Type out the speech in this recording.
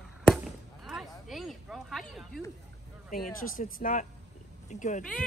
Gosh dang it, bro. How do you do that? It's not good.